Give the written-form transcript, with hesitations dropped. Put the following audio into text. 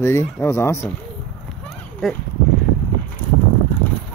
Lady. That was awesome. Hey.